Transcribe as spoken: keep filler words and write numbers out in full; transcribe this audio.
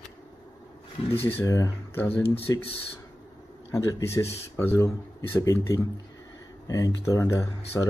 This is a thousand six hundred pieces puzzle. It's a painting. And kita orang dah.